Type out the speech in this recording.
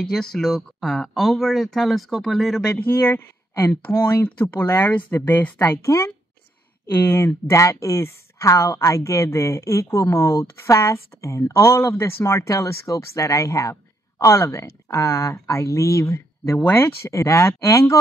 Just look over the telescope a little bit here and point to Polaris the best I can. And that is how I get the equimode fast and all of the smart telescopes that I have. All of them. I leave the wedge at that angle.